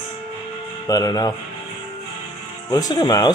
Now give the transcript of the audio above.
I don't know. Looks like a mouse.